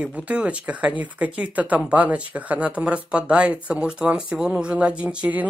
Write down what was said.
Бутылочках, а не в каких-то там баночках. Она там распадается. Может, вам всего нужен один черенок.